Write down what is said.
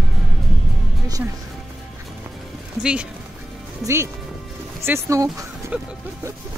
Z, Z, say snow.